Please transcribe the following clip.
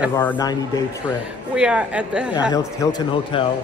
Of our 90-day trip. We are at the Hilton Hotel.